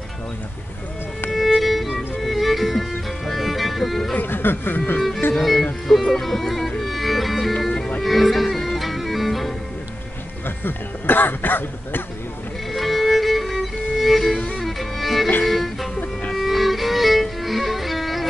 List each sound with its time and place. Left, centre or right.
1.6 s music: centre
4.2 s speech: left
5.3 s music: centre
6.2 s speech: centre
6.8 s music: centre
10.6 s speech: left
12.7 s music: centre
14.6 s violin: centre
15.4 s music: centre